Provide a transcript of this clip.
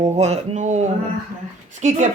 Ну, Ага. скільки.